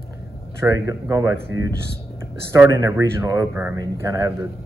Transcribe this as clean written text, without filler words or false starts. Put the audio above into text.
Trey, going back to you, just starting a regional opener, I mean, you kind of have the